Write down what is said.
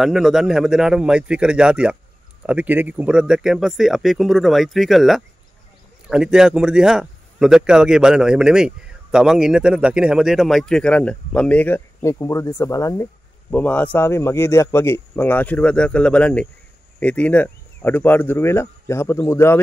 දන්න නොදන්න හැම දෙනාටම මෛත්‍රී කර ජාතියක්. අපි කෙනෙක්ගේ කුඹුරක් දැක්කයන් පස්සේ අපේ කුඹුරට මෛත්‍රී කළා අනිත් අය කුඹුර දිහා නොදැක්කා වගේ බලනවා. එහෙම නෙමෙයි. තමන් ඉන්න තැන දකින හැම දෙයකටම මෛත්‍රී කරන්න. මම මේ කුඹුර දෙස බලන්නේ බොහොම ආසාවෙන් මගේ දෙයක් වගේ මං ආශිර්වාද කරලා බලන්නේ. මේ තියෙන අඩුපාඩු දුරු වෙලා යහපත මුදාවේ.